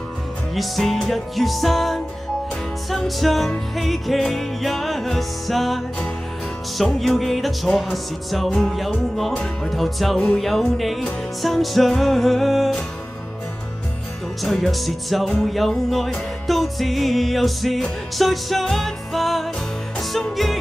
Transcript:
而時日如山，撐着希冀一剎，總要記得坐下時就有我，抬頭就有你撐着。到脆弱時就有愛，到自由時再出發，終於。